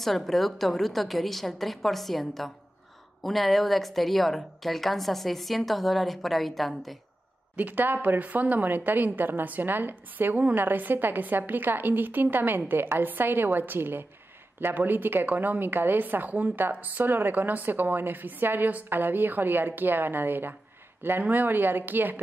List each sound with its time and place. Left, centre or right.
0.0 s a woman's voice: centre
7.5 s a woman's voice: right